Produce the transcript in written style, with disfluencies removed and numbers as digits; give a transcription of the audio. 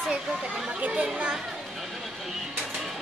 性とかで負けてんな。